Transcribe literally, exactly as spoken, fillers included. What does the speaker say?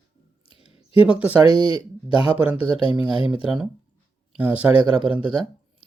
हे फक्त साडे दहापर्यंतचा टायमिंग आहे मित्रांनो, साडे अकरापर्यंतचा.